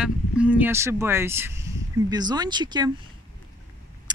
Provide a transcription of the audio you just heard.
Не ошибаюсь, бизончики.